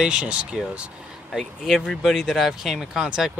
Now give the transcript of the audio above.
Skills. Like everybody that I've came in contact